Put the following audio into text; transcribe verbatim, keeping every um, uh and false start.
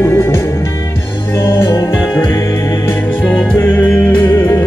All my dreams fulfill.